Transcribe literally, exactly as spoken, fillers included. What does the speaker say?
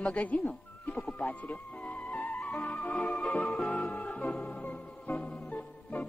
Магазину и покупателю.